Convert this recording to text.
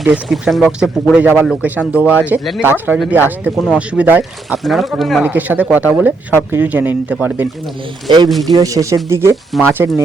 Description বক্সে পুকুরে যাওয়ার লোকেশন দেওয়া আছে। তাছাড়া যদি আসতে কোনো অসুবিধা হয়, আপনারা পুকুর মালিকের সাথে কথা বলে সব কিছু জেনে নিতে পারবেন। এই ভিডিও শেষের দিকে মাছের।